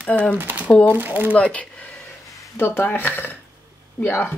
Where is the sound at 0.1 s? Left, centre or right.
Left.